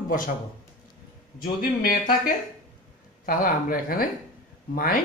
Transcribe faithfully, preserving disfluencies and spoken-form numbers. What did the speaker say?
বসাবো। যদি মে থাকে, তাহলে আমরা এখানে মাইট।